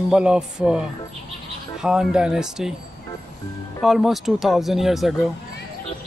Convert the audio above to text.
Symbol of Han Dynasty, almost 2000 years ago.